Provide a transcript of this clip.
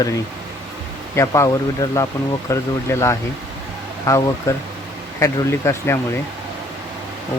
या पॉवर विडरला आपण वखर जोडलेला आहे. हा वखर हायड्रोलिक असल्यामुळे.